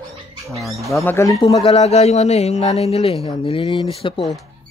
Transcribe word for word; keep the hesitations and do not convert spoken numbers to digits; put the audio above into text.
Ah, di ba? Magaling po mag-alaga yung ano eh, yung nanay nila eh. Yan, nililinis na po.